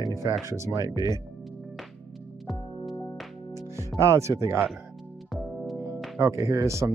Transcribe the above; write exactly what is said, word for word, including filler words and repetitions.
Manufacturers might be. Oh, let's see what they got. Okay, here is some.